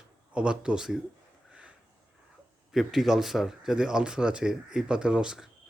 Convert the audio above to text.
অবাধ্য, peptic ulcer, যাদের ulcer আছে এই পাতার রস।